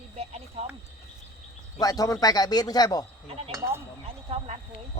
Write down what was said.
แบะอันนี้ทอม ว่าไอ้ทอมมันไปกับไอ้เบสไม่ใช่บ่ อันนั้นไอ้บอม อันนี้ทอมหลานเขย